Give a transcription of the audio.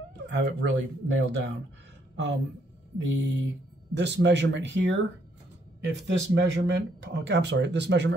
Have it really nailed down. This measurement here, if this measurement, okay, I'm sorry, this measurement